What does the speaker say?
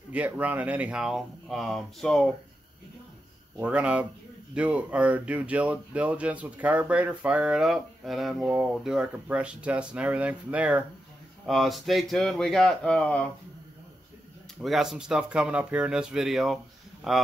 get running anyhow. So we're gonna do our due diligence with the carburetor, fire it up, and then we'll do our compression test and everything from there. Stay tuned. We got some stuff coming up here in this video.